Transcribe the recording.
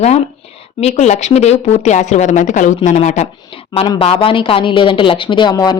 మీకు లక్ష్మీదేవి పూర్తి ఆశీర్వాదం అయితే కలుగుతుందన్నమాట. మనం బాబాని కానీ లేదంటే లక్ష్మీదేవి అమ్మవారిని.